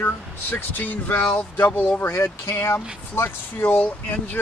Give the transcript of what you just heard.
16 valve double overhead cam, flex fuel engine.